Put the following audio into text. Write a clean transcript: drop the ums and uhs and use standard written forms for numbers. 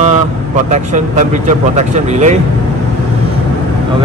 Protection, temperature protection relay.